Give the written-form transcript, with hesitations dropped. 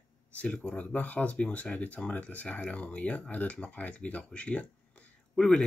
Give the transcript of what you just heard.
سلك والرتبة، خاص بمساعدة تمريض الصحة العمومية، عدد المقاعد البيداغوجية والولاية.